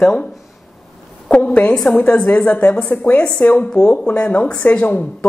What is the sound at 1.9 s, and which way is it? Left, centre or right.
Speech, left.